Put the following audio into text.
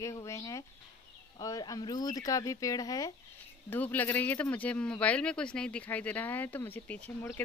हुए हैं और अमरूद का भी पेड़ है। धूप लग रही है तो मुझे मोबाइल में कुछ नहीं दिखाई दे रहा है, तो मुझे पीछे मुड़ के।